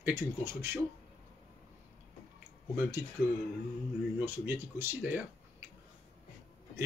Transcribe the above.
Est une construction, au même titre que l'Union soviétique aussi d'ailleurs.